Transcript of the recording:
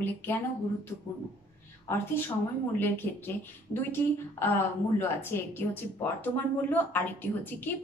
কেন গুরুত্বপূর্ণ? অর্থের সময় মূল্যের ক্ষেত্রে দুইটি মূল্য আছে, একটি হচ্ছে বর্তমান মূল্য, আরেকটি হচ্ছে কি?